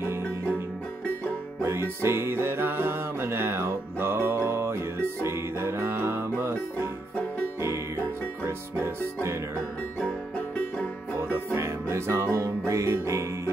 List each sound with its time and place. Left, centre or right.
1.6 s music: right
8.5 s music: right
11.3 s music: right